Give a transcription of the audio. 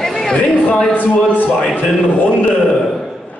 Ringfrei zur zweiten Runde.